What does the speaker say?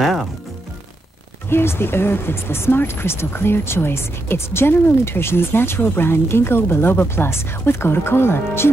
Now. Here's the herb that's the smart, crystal clear choice. It's General Nutrition's natural brand Ginkgo Biloba Plus with Gotu Kola.